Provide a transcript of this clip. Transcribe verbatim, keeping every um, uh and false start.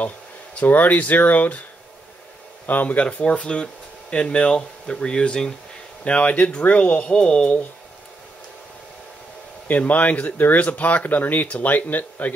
So we're already zeroed. Um, we got a four flute end mill that we're using. Now I did drill a hole in mine because there is a pocket underneath to lighten it, I